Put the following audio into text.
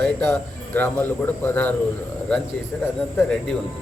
బయట గ్రామాల్లో కూడా 16 రన్ చేశారు. అదంతా రెడీ ఉంది.